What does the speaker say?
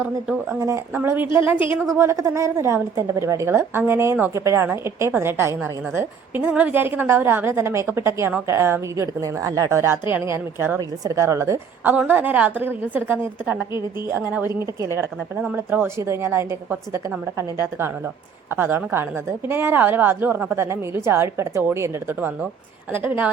തുറന്നിട്ടു. അങ്ങനെ നമ്മൾ വീട്ടിലെല്ലാം ചെയ്യുന്നത് പോലൊക്കെ തന്നെയായിരുന്നു രാവിലത്തെ എന്റെ പരിപാടികൾ. അങ്ങനെ നോക്കിയപ്പോഴാണ് 8:18 എന്നറിയുന്നത്. പിന്നെ നിങ്ങൾ വിചാരിക്കുന്നുണ്ടാവും രാവിലെ തന്നെ മേക്കപ്പ് ഇട്ടൊക്കെയാണോ വീഡിയോ എടുക്കുന്നതെന്ന്. അല്ല കേട്ടോ, രാത്രിയാണ് ഞാൻ മിക്കവാറും റീൽസ് എടുക്കാറുള്ളത്. അതുകൊണ്ട് തന്നെ രാത്രി റീൽസ് എടുക്കാൻ നേരത്ത് കണ്ണൊക്കെ എഴുതി അങ്ങനെ ഒരുങ്ങിയിട്ടൊക്കെയല്ലേ കിടക്കുന്നത്. പിന്നെ നമ്മൾ എത്ര വാഷ് ചെയ്ത് കഴിഞ്ഞാൽ അതിന്റെയൊക്കെ കുറച്ച് ഇതൊക്കെ നമ്മുടെ കണ്ണിന്റെ അകത്ത് കാണുമല്ലോ. അപ്പോൾ അതാണ് കാണുന്നത്. പിന്നെ ഞാൻ രാവിലെ വാതിൽ തുറന്നപ്പോൾ തന്നെ മിലു ചാടിപ്പിടച്ച് ഓടി എന്റെ അടുത്തോട്ട് വന്നു. എന്നിട്ട് പിന്നെ അവൻ